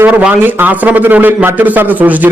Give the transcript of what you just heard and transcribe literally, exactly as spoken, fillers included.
വാങ്ങി ആശ്രമത്തിനുള്ളിൽ മറ്റൊരു സ്ഥലത്ത് സൂക്ഷിച്ചിരുന്നു.